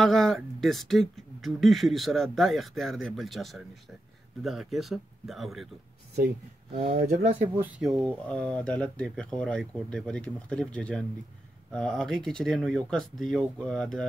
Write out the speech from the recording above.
هغه ډسټریکټ جوډیشري سره دا اختیار دی، بل چا سره نشته دغه کیس د اوریدو. صحیح. جګړه صاحب، اوس یو عدالت دی، پېښور های کورټ دی، په دې کې مختلف ججان دي. هغې کې چې دی نو یو کس د یو.